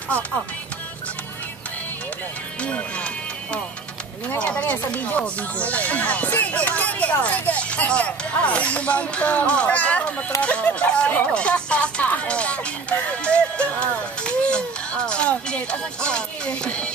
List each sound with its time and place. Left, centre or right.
2.6 s speech: left
4.4 s speech: left